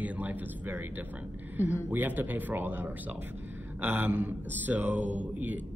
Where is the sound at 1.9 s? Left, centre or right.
Right.